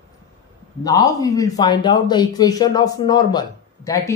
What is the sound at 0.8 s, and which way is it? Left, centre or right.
A man's voice, centre.